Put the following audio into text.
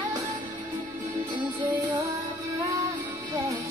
Into your perfection.